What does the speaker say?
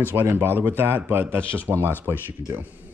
So I didn't bother with that, but that's just one last place you can do.